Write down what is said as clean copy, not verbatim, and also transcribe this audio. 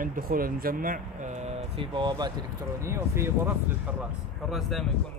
عند دخول المجمع في بوابات إلكترونية وفي غرف للحراس. الحراس دائما يكونوا.